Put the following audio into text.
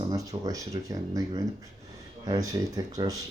İnsanlar çok aşırı kendine güvenip her şeyi tekrar.